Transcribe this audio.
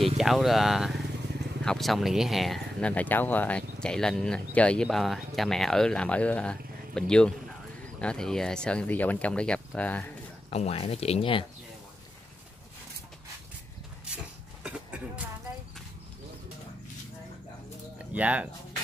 Vì cháu học xong là nghỉ hè nên là cháu chạy lên chơi với ba cha mẹ ở làm ở Bình Dương. Đó thì Sơn đi vào bên trong để gặp ông ngoại nói chuyện nha. Dạ.